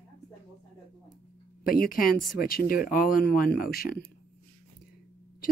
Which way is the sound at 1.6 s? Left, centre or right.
Left.